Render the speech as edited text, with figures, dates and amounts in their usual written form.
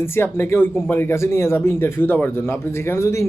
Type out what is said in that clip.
আপনাকে ওই কোম্পানির কাছে নিয়ে যাবে ইন্টারভিউ দেওয়ার জন্য। আপনি যেখানে যদি